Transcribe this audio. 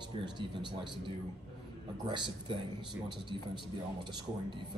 Spirit's defense likes to do aggressive things. He wants his defense to be almost a scoring defense.